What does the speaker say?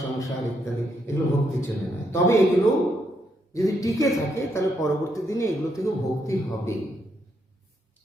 সংসার ইত্যাদি, এগুলো ভক্তির জন্য নয়। তবে এগুলো যদি টিকে থাকে তাহলে পরবর্তী দিনে এগুলো থেকে ভক্তি হবে।